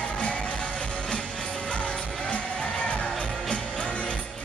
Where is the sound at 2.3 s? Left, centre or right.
Left.